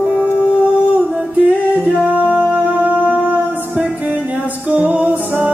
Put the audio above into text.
Aquellas pequeñas cosas.